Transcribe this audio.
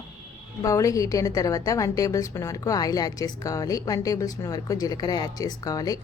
Bowl heat అయిన తర్వాత 1 table spoon వరకు ఆయిల్ యాడ్ చేసుకోవాలి. 1 టేబుల్ స్పూన్ వరకు జీలకర్ర యాడ్ చేసుకోవాలి.